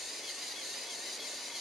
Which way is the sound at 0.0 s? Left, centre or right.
Centre.